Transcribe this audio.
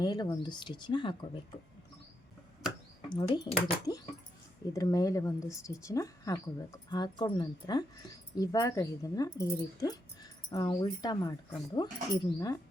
ಮೇಲೆ ಒಂದು ಸ್ಟಿಚ್ನ ಹಾಕೋಬೇಕು. ನೋಡಿ, ಈ ರೀತಿ ಇದ್ರ ಮೇಲೆ ಒಂದು ಸ್ಟಿಚ್ನ ಹಾಕೋಬೇಕು. ಹಾಕೊಂಡ ನಂತರ ಇವಾಗ ಇದನ್ನು ಈ ರೀತಿ ಉಲ್ಟಾ ಮಾಡಿಕೊಂಡು ಇದನ್ನು.